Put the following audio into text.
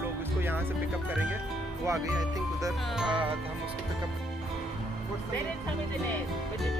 लोग इसको यहाँ से पिकअप करेंगे। वो आ गई I think उधर, तो हम उसको pickup. They didn't tell me the name, but did